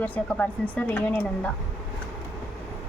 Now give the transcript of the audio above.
యొక్క పర్సన్స్తో రీయూనియన్ ఉందా?